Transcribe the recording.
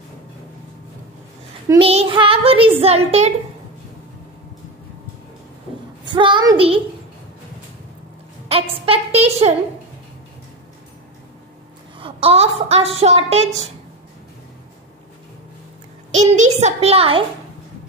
May have resulted from the expectation of a shortage in the supply.